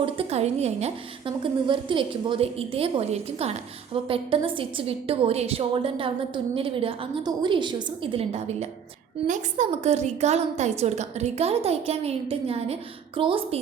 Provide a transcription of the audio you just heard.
കൊടുത്ത് കഴിഞ്ഞ് കഴിഞ്ഞാൽ നമുക്ക് നിവർത്തി വെക്കുമ്പോൾ അത് ഇതേപോലെയായിരിക്കും കാണാൻ. അപ്പോൾ പെട്ടെന്ന് സ്റ്റിച്ച് വിട്ടുപോരെ, ഷോൾഡറിന്റെ അവിടുന്ന് തുന്നൽ വിടുക, അങ്ങനത്തെ ഒരു ഇഷ്യൂസും ഇതിലുണ്ടാവില്ല. നെക്സ്റ്റ് നമുക്ക് റിഗാൾ ഒന്ന് തയ്ച്ചു കൊടുക്കാം. റിഗാൾ തയ്ക്കാൻ വേണ്ടിയിട്ട് ഞാൻ ക്രോസ്